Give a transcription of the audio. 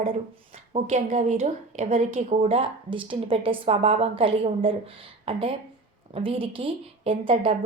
ముఖ్యంగా వీరు ఎవరికి కూడా దిష్టిని పెట్టే స్వభావం కలిగి ఉండరు. అంటే వీరికి ఎంత డబ్బు.